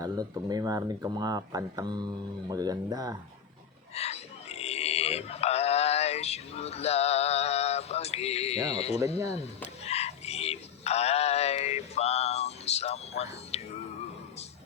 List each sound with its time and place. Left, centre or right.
0.0 s speech: centre
3.9 s grunt: left
8.7 s speech: left
9.8 s synthetic singing: left